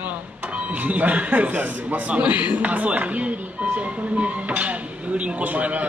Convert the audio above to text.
うまそう。まあそうや。油淋胡椒、お好みでごまラー油。油淋胡椒やって。